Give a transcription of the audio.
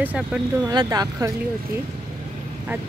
आपण तुम्हाला दाखवली होती. आता.